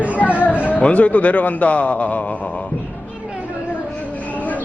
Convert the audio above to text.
원석이 또 내려간다.